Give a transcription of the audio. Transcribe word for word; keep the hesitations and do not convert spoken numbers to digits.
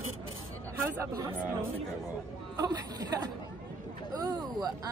How's that possible? No, I don't think I will. Oh my god. Ooh.